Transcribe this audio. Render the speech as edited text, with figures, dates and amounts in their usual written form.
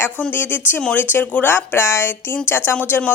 এখন দিয়ে দিচ্ছি মরিচের গুঁড়া প্রায় 3 চা চামচের মতো।